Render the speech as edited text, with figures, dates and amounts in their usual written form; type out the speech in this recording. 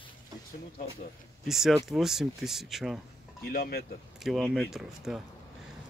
58,000. 58 тысяч, а. Километр. Километров, да.